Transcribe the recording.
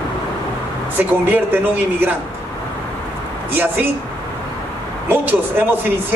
Se convierte en un inmigrante. Y así, muchos hemos iniciado.